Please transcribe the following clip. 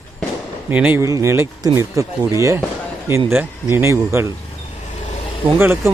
நினைவில் நிலைத்து நிற்கக்கூடிய இந்த நினைவுகள் உங்களுக்கும்.